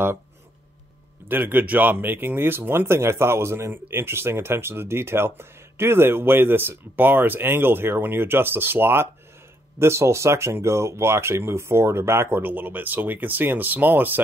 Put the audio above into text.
Did a good job making these. One thing I thought was an interesting attention to detail, due to the way this bar is angled here, when you adjust the slot, this whole section will actually move forward or backward a little bit. So we can see in the smallest